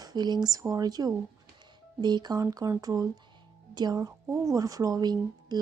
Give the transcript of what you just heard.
Feelings for you. They can't control their overflowing.